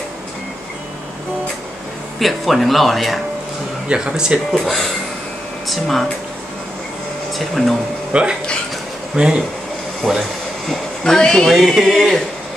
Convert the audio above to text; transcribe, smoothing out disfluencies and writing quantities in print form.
เปียกฝนยังหล่อเลยอ่ะ อยากเข้าไปเช็ดหัว ใช่ไหมะเช็ดหัวนม เฮ้ยไม่หัวอะไร เฮ้ย ไม่